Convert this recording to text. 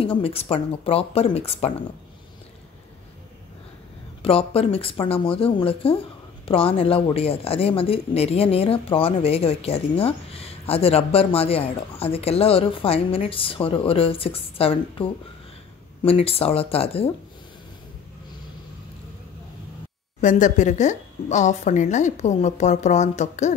நீங்கள் மிக்ஸ் பண்ணுங்கள், proper mix பண்ணுங்கள். ப்ராப்பர் மிக்ஸ் பண்ணும் போது உங்களுக்கு ப்ரான் எல்லாம் ஒடியாது. அதே மாதிரி நிறைய நேரம் ப்ரானை வேக வைக்காதீங்க, அது ரப்பர் மாதிரி ஆகிடும். அதுக்கெல்லாம் ஒரு 5 மினிட்ஸ், ஒரு 6-7 2 மினிட்ஸ் அவ்வளோதான். அது வெந்த பிறகு ஆஃப் பண்ணிடலாம். இப்போ உங்கள் ப்ரான் தொக்கு.